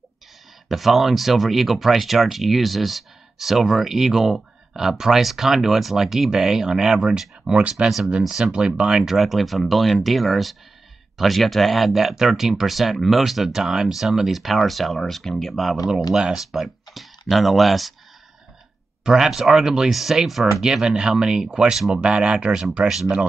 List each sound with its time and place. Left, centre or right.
0.7 s speech: centre; by 9.0 s right
9.0 s speech: centre
19.0 s speech: centre
19.9 s speech: centre
20.6 s speech: right
22.8 s speech: centre